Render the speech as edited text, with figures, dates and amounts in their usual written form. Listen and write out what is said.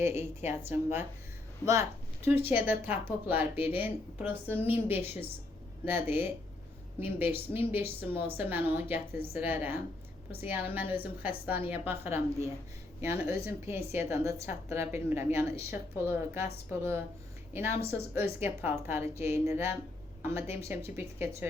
Ehtiyacım var. Var. Türkiyədə tapıblar birin. Prosta 1500 nədir? 1500 1500 olsa mən onu gətirdirərəm. Prosta yəni mən özüm xəstəxanaya baxıram deyə. Yəni özüm pensiyadan da çatdıra bilmirəm. Yəni işıq pulu, qaz pulu. İnanırsınız, özgə paltarı geyinirəm. Amma demişəm ki, bir tikə çörək.